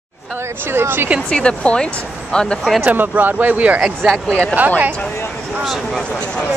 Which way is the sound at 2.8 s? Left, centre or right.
Right.